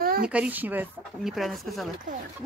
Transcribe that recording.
Не коричневая, неправильно сказала.